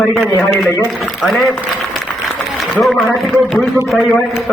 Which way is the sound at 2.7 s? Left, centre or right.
Centre.